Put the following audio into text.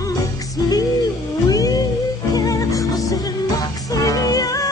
Makes me weak, I said it knocks me.